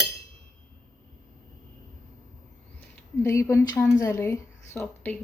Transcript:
दही पण छान झालं आहे, सॉफ्ट.